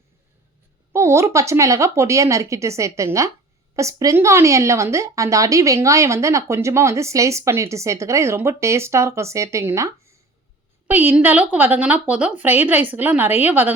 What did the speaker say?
இப்போ ஒரு பச்சை மிளகாய் பொடியாக நறுக்கிட்டு சேர்த்துங்க. இப்போ ஸ்ப்ரிங் ஆனியனில் வந்து அந்த அடி வெங்காயம் வந்து நான் கொஞ்சமாக வந்து ஸ்லைஸ் பண்ணிவிட்டு சேர்த்துக்கிறேன். இது ரொம்ப டேஸ்ட்டாக இருக்கும் சேர்த்திங்கன்னா. இப்போ இந்த அளவுக்கு வதங்கினா போதும். ஃப்ரைட் ரைஸுக்கெல்லாம் நிறைய.